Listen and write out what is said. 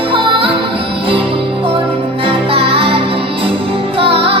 ของดีบางคนหน้าตาดี ขอ